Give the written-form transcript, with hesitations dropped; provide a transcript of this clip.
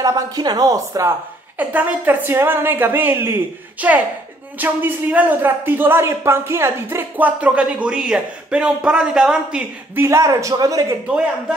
La panchina nostra è da mettersi le mani nei capelli. Cioè, c'è un dislivello tra titolari e panchina di 3-4 categorie. Per non parlare davanti Villar, il giocatore che doveva andare.